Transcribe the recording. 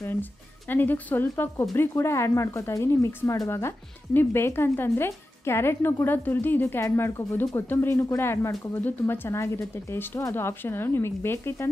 Friends. ನಾನು ಇದಕ್ಕೆ ಸ್ವಲ್ಪ ಕೊಬ್ಬರಿ ಕೂಡ ಆ್ಯಡ್ ಮಾಡ್ಕೋತಾ ಇದ್ದೀನಿ ಮಿಕ್ಸ್ ಮಾಡುವಾಗ. ನೀವು ಬೇಕಂತಂದರೆ ಕ್ಯಾರೆಟ್ನು ಕೂಡ ತುರಿದು ಇದಕ್ಕೆ ಆ್ಯಡ್ ಮಾಡ್ಕೋಬೋದು, ಕೊತ್ತಂಬರಿನೂ ಕೂಡ ಆ್ಯಡ್ ಮಾಡ್ಕೋಬೋದು. ತುಂಬ ಚೆನ್ನಾಗಿರುತ್ತೆ ಟೇಸ್ಟು. ಅದು ಆಪ್ಷನಲ್ಲು, ನಿಮಗೆ ಬೇಕಿತ್ತಂದರೆ.